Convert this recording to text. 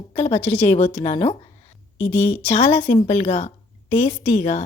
ముక్కల పచ్చడి చేయబోతున్నాను. ఇది చాలా సింపుల్గా, టేస్టీగా,